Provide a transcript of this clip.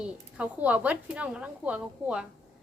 ข้าวคั่วเบิดพี่น้องกำลังคั่วข้าวคั่ว